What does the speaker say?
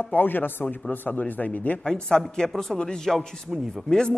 Atual geração de processadores da AMD, a gente sabe que é processadores de altíssimo nível. Mesmo